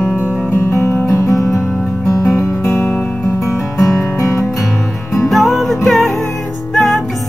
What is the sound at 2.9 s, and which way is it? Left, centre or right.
Music, centre.